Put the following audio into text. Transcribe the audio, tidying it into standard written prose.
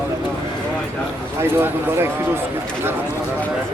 Hayırlı mübarek, pîroz.